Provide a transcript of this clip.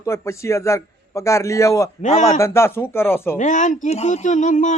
તોય 25,000 પગાર લઈ આવો. આવા ધંધા શું કરો છો? મેં આમ કીધું તું નંબર.